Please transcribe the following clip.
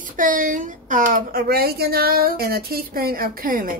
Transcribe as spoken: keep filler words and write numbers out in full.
Teaspoon of oregano and a teaspoon of cumin.